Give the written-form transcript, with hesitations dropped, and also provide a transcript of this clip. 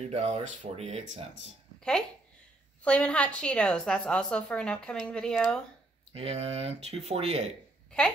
$2.48. Okay. Flamin' Hot Cheetos. That's also for an upcoming video. And $2.48. Okay.